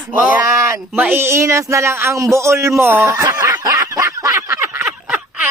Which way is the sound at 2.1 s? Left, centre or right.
Right.